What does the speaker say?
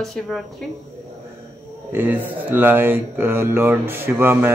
Shivratri? It's like Lord Shiva.